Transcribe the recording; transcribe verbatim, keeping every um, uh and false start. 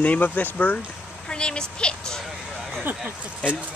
Name of this bird? Her name is Pitch. And